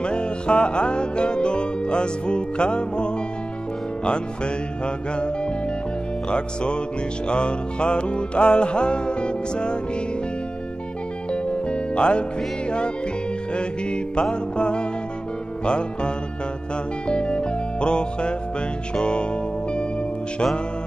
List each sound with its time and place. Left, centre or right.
0.0 s music: left
4.8 s music: left
11.4 s music: left
17.1 s music: left